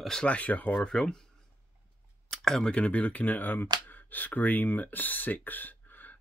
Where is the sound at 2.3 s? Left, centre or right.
Centre.